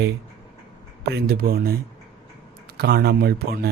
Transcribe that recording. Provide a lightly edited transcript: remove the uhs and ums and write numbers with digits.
பிரிந்து போன, காணாமல் போன.